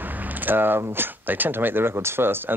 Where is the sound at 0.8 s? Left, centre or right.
Right.